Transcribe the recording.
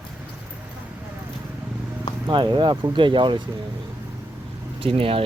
မိုက်တယ်ဗျာ။ဖူးကက်ရောက်လို့ရှိရင်ဒီနေရာ။